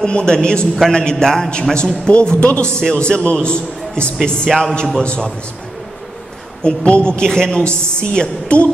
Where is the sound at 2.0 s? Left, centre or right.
Left.